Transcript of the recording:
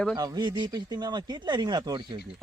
આ 20 દી પછી તમે આમાં કેટલા રીંગણા તોડશો કે?